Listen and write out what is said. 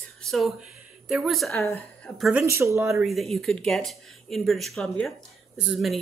So there was a provincial lottery that you could get in British Columbia. This is many